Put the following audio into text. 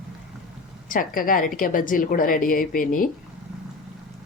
చక్కగా అరటికాయ బజ్జీలు కూడా రెడీ అయిపోయినాయి.